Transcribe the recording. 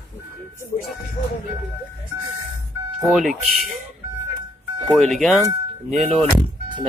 Polik qo'yilgan, nelol.